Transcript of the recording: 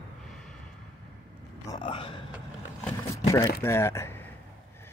Track that.